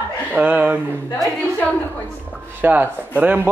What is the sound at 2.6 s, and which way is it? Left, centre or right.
Speech, right.